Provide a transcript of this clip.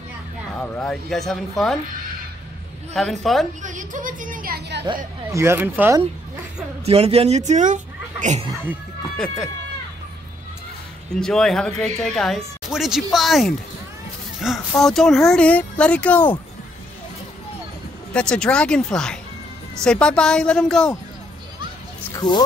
Yeah. All right. You guys having fun? Having fun? 이거 유튜브 찍는 게 아니라 Yeah. You having fun? Do you want to be on YouTube? Enjoy. Have a great day, guys. What did you find? Oh, don't hurt it. Let it go. That's a dragonfly. Say bye-bye. Let him go. It's cool.